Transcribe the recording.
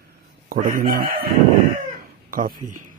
ಕೊಡಗಿನ ಕಾಫಿ.